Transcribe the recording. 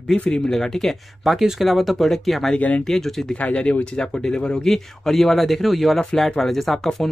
भी फ्री मिलेगा, ठीक है। बाकी उसके अलावा तो प्रोडक्ट की हमारी गारंटी है, जो चीज़ दिखाई जा रही है वही चीज़ आपको डिलीवर होगी। और ये वाला देख रहे हो, ये वाला फ्लैट वाला, जैसे आपका फोन।